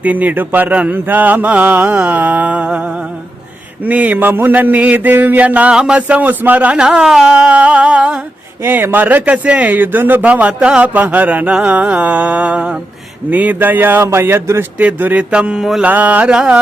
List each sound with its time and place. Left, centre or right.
0.0 s mantra: right
3.8 s mantra: right; by 7.3 s centre
7.3 s a sound: right
8.6 s speech: right
9.3 s mantra: right
13.3 s speech: right
14.0 s speech: right
14.8 s mantra: right